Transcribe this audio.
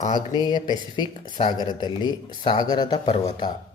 ಆಗ್ನೇಯ ಪೆಸಿಫಿಕ್ ಸಾಗರದಲ್ಲಿ ಸಾಗರದ ಪರ್ವತ.